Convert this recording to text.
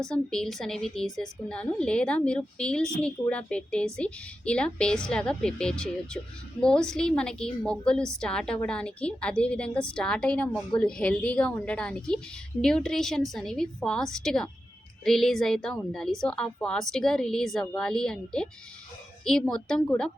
కోసం పీల్స్ అనేవి తీసేసుకున్నాను. లేదా మీరు పీల్స్ని కూడా పెట్టేసి ఇలా పేస్ట్ లాగా ప్రిపేర్ చేయొచ్చు. మోస్ట్లీ మనకి మొగ్గలు స్టార్ట్ అవ్వడానికి, అదేవిధంగా స్టార్ట్ అయిన మొగ్గలు హెల్తీగా ఉండడానికి న్యూట్రిషన్స్ అనేవి ఫాస్ట్గా రిలీజ్ అవుతూ ఉండాలి. సో ఆ ఫాస్ట్గా రిలీజ్ అవ్వాలి అంటే ఈ మొత్తం కూడా.